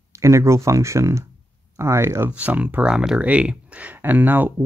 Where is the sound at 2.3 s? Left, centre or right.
Right.